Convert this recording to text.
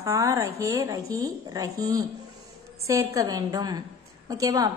ரஹா, ரஹே, ரஹி, ரஹி சேர்க்க வேண்டும். ஓகேவா?